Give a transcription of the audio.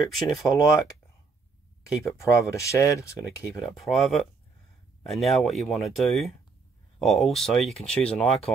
If I like, keep it private or shared. I'm just going to keep it at private. And now what you want to do, oh, also you can choose an icon.